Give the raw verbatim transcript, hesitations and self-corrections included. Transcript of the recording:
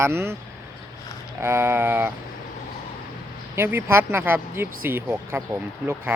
ล เอ่อ เฮียวิพัฒน์นะครับยี่สี่หกครับผมลูกค้า